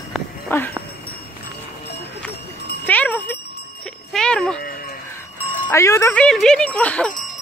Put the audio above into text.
Fermo, fermo. Aiuto Phil, vieni qua.